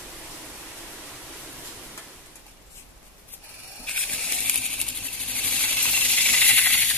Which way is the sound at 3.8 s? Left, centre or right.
Left.